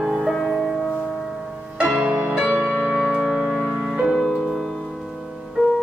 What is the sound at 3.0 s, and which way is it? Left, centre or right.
Music, centre.